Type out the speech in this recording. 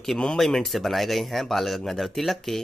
कि मुंबई मिंट से बनाए गए हैं बाल गंगाधर तिलक के।